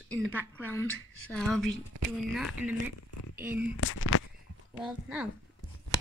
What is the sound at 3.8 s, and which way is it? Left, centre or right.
Speech, left.